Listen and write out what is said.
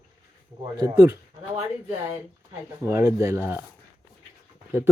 चतुर. आता वाढीत जाईल खायला. वाढत जायला हा. चतुर.